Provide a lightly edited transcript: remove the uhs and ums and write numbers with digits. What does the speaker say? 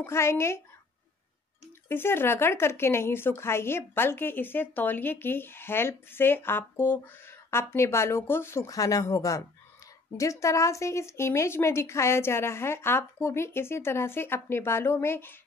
सुखाएंगे। इसे रगड़ करके नहीं सुखाइए, बल्कि इसे तौलिए की हेल्प से आपको अपने बालों को सुखाना होगा। जिस तरह से इस इमेज में दिखाया जा रहा है, आपको भी इसी तरह से अपने बालों में।